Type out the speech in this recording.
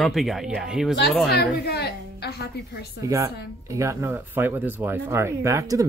Grumpy guy. Yeah, he was a little angry. Last time we got a happy person. He got in a fight with his wife. All right, back to the